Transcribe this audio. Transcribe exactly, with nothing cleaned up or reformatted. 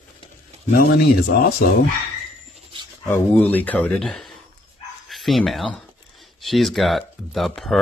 Melanie is also a woolly coated female. She's got the